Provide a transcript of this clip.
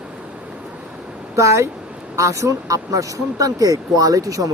তাই আসুন আপনার সন্তানকে কোয়ালিটি সময়।